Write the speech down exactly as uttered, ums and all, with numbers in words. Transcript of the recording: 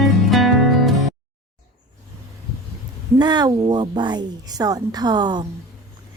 หน้าวัวใบสอนทอง